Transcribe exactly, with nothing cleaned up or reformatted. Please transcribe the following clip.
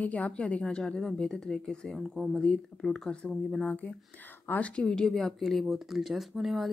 कि आप क्या देखना चाहते हैं तो बेहतर तरीके से उनको मज़ीद अपलोड कर सकूँगी बना के। आज की वीडियो भी आपके लिए बहुत दिलचस्प होने वाली।